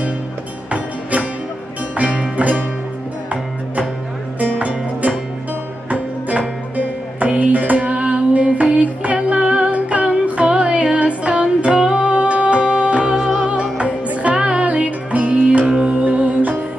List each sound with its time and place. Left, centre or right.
2.0 s music: right
4.4 s music: right
13.1 s music: centre
13.5 s music: right